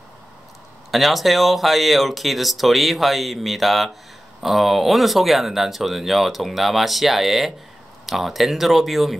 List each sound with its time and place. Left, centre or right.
0.9 s speech: centre